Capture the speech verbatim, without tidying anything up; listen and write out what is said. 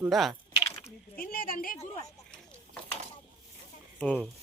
ఉందా? తినలేదండి గురువు. ఉమ్.